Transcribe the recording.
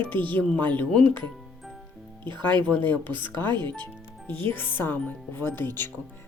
Їм малюнки, і хай вони опускають їх саме у водичку.